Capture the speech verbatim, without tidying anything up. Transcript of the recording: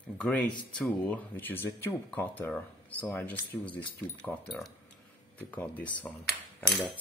great tool, which is a tube cutter. So I just use this tube cutter to cut this one, and that's